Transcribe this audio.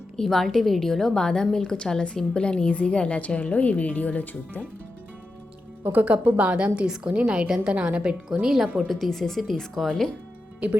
ఇవాల్టి వీడియోలో బాదాం మిల్క్ చాలా సింపుల్ అండ్ ఈజీగా ఎలా చేయాలో ఈ వీడియోలో చూద్దాం. ఒక కప్పు బాదాం తీసుకొని నైట్ అంతా నానబెట్టుకొని ఇలా పొట్టు తీసేసి తీసుకోవాలి. ఇప్పుడు.